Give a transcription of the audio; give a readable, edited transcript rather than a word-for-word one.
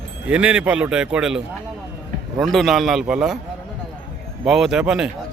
ఎన్ని పళ్ళు ఉంటాయి కోడెలు? రెండు నాలుగు నాలుగు పళ్ళ. బాగోతాయి పని?